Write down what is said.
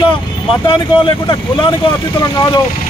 మతానికో లేకుంటే కులానికో అతీతులం కాదు.